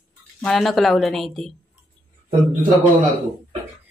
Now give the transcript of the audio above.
मला नख लावलं नाही ते. तर दुसरा पळवणार तू.